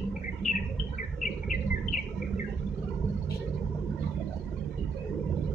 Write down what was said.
(no speech)